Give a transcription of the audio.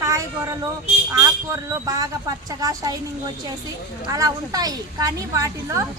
కాయగూరలు, ఆకుకూరలు బాగా పచ్చగా షైనింగ్ వచ్చేసి అలా ఉంటాయి. కానీ వాటిలో